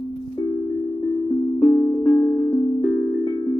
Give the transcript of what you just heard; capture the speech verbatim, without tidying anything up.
(no speech)